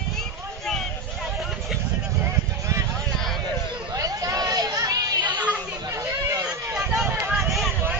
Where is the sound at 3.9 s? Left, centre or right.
Right.